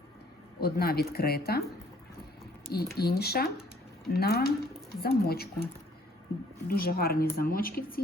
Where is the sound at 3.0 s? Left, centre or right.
Left.